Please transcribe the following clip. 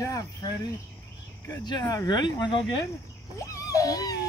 Job, Freddie. Good job. You ready? Want to go again?